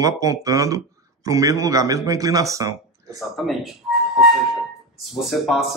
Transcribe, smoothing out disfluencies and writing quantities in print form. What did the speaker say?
Apontando para o mesmo lugar, mesma inclinação. Exatamente. Ou seja, se você passa